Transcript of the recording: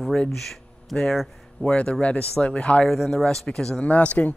Ridge there where the red is slightly higher than the rest because of the masking.